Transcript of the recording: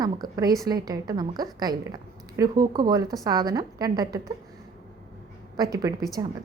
നമുക്ക് ബ്രേസ്ലെറ്റായിട്ട് നമുക്ക് കയ്യിലിടാം. ഒരു ഹൂക്ക് പോലത്തെ സാധനം രണ്ടറ്റത്ത് പറ്റിപ്പിടിപ്പിച്ചാൽ മതി.